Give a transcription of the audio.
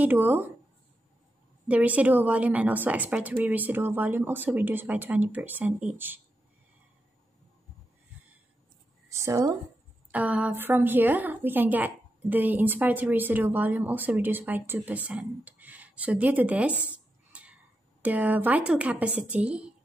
The residual volume and also expiratory residual volume also reduced by 20% each. So from here, we can get the inspiratory residual volume also reduced by 2%. So due to this, the vital capacity